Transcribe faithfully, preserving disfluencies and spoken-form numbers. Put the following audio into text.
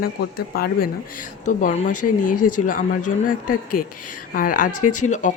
করতে পারবে না, তো বরমশাই নিয়ে এসেছিলো আমার জন্য একটা কেক। আর আজকে ছিল।